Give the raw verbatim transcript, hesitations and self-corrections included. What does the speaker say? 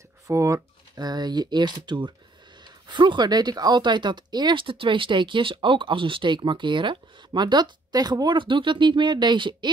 Voor uh, je eerste toer. Vroeger deed ik altijd dat eerste twee steekjes ook als een steek markeren. Maar dat, tegenwoordig doe ik dat niet meer. Deze